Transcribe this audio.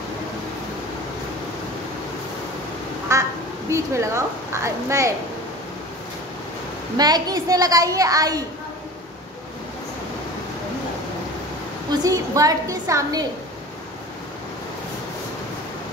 बीच में लगाओ। मैं की इसने लगाई है आई, उसी वर्ड के सामने।